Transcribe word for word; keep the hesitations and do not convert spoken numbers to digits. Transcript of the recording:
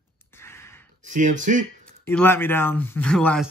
C M C? He let me down last